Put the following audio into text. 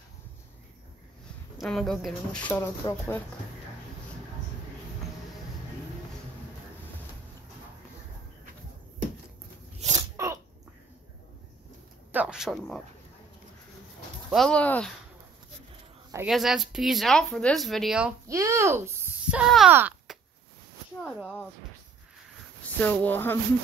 I'm gonna go get him to shut up real quick. Oh, shut him up. Well, I guess that's peace out for this video. You suck! Shut up. So,